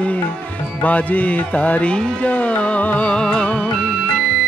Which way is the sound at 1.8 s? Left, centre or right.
Left.